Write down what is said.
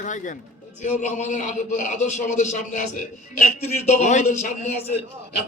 জিয়াউর রহমানের আদর্শ আমাদের সামনে আছে, 31 দফা আমাদের সামনে আছে।